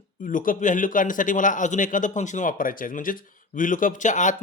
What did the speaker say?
Lookup value काढण्यासाठी मला अजून एखादं फंक्शन वापरायचे आहे, म्हणजेच व्हीलुकअपच्या आत.